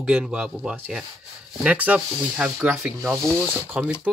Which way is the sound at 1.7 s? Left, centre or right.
Right.